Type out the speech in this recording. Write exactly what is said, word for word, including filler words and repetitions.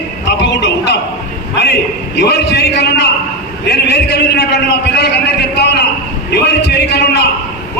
తప్పకుండా ఉంటాం. మరి ఎవరి చేరికలున్నా, నేను వేదిక మీద ఉన్నటువంటి మా పెద్దలకు అందరికీ చెప్తా ఉన్నా, ఎవరి చేరికలున్నా.